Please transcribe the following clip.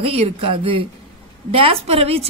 இருக்காது. டேஸ் பறவை.